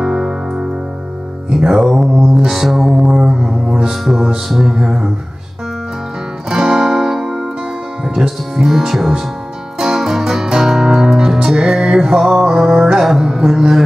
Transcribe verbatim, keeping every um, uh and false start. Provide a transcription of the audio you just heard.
You know this old world is full of singers, but just a few chosen to tear your heart out when